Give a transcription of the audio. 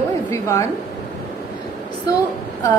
Everyone. So,